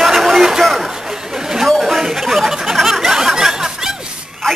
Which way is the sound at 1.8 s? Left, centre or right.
Centre.